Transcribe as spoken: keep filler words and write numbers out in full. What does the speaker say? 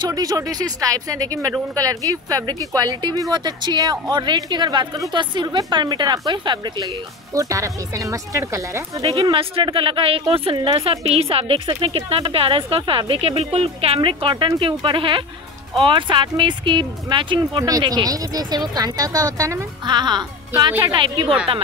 छोटी छोटी सी स्ट्राइप्स हैं। देखिए मैरून कलर की, फैब्रिक की क्वालिटी भी बहुत अच्छी है। और रेट की अगर बात करूँ तो अस्सी रुपए पर मीटर आपको ये फैब्रिक लगेगा। वो प्यारा पीस है ना, मस्टर्ड कलर है। तो देखिए मस्टर्ड कलर का एक और सुंदर सा पीस आप देख सकते हैं, कितना प्यारा इसका फैब्रिक है, बिल्कुल कैमरिक कॉटन के ऊपर है। और साथ में इसकी मैचिंग बॉटम देखिए, ये जैसे वो कांता का होता है ना मैम, हाँ हाँ कांथा टाइप की बॉटम।